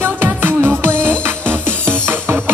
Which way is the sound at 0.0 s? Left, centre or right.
Right.